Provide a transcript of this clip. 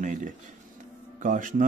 eləyək. Qarşına.